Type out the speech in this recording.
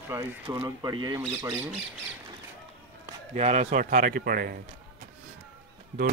Price दोनों की पड़ी है, ये मुझे पड़ी है 1118 के पड़े हैं दोनों।